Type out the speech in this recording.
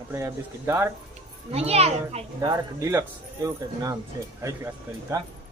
આપણે આ biscuit dark મજા આવે ખાલી. ડાર્ક ડિલક્સ એવું કંઈક નામ છે, હાઈ ક્લાસ તરીકા.